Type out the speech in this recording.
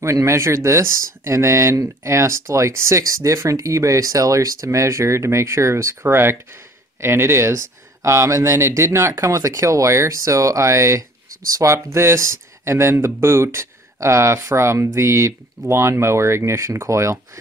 Went and measured this and then asked like 6 different eBay sellers to measure to make sure it was correct, and it is. And then it did not come with a kill wire, so I swapped this and then the boot from the lawnmower ignition coil.